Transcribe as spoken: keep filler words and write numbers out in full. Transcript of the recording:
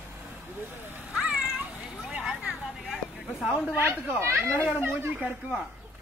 Sound பாத்துக்கோ, மூஞ்சி கறக்குவான்.